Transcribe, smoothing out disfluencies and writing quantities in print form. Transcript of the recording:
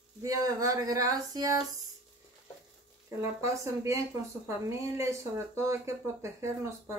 Día de dar gracias. Que la pasen bien con su familia y sobre todo hay que protegernos para